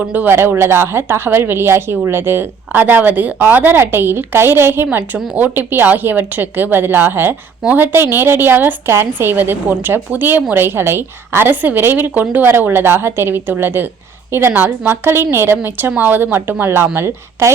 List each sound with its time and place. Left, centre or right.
0.0 s speech: right
0.3 s a woman's voice: right
12.5 s a woman's voice: right